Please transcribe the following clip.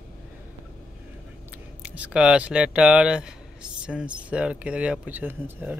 इसका accelerator sensor किधर गया, पीछे सेंसर।